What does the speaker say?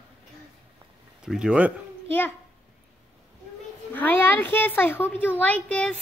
Did we do it? Yeah. Hi, Atticus. I hope you like this.